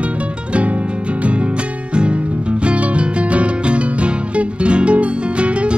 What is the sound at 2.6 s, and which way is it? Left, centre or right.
Music, right.